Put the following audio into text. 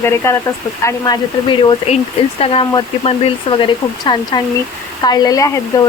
वगैरे करत असतात. आणि माझे तर व्हिडिओज इंस्टाग्रामवरती पण रील्स वगैरे खूप छान छान मी काढलेले आहेत.